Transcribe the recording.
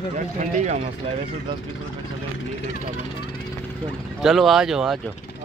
ठंडी का मसला है वैसे, 10-20 रुपए चलो नहीं देखता बंदा। चलो आ जाओ आ जाओ।